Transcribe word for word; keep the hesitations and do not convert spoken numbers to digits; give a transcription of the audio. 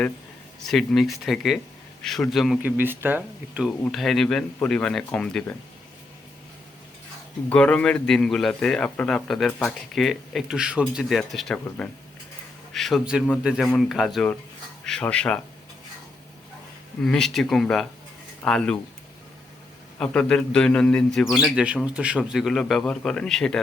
Seed mix থেকে সূর্যমুখী বীজটা একটু উঠায় নেবেন, পরিমাণে কম দিবেন। গরমের দিনগুলোতে আপনারা আপনাদের পাখিকে একটু সবজি দেওয়ার চেষ্টা করবেন। সবজির মধ্যে যেমন গাজর, শসা, মিষ্টি কুমড়া, আলু, আপনাদের দৈনন্দিন জীবনে যে সমস্ত সবজিগুলো ব্যবহার করেন সেটা।